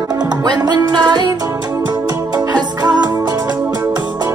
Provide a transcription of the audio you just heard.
When the night has come.